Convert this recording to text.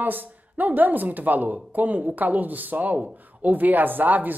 Nós não damos muito valor, como o calor do sol ou ver as aves.